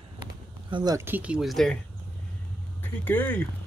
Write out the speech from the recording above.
Oh look, Kiki was there. Kiki!